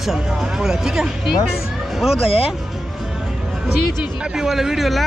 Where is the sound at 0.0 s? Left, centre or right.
Centre.